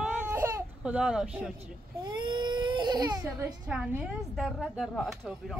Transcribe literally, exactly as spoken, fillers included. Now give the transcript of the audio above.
خدا را شکر. این شرش چنیز در در را اتو بیرون.